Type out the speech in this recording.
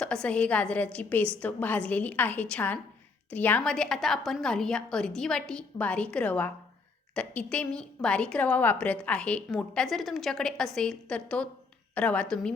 असं हे गाजराची पेस्ट भाजलेली आहे छान. तर यामध्ये आता आपण घालूया अर्धी वाटी बारीक रवा. तर इथे मी बारीक रवा वापरत आहे. मोठा जर तुमच्याकडे असेल तर तो रवा तुम्ही.